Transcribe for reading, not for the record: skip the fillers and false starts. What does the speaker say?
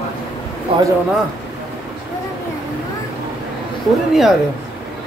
आ जाओ ना, पूरे नहीं आ रहे हो।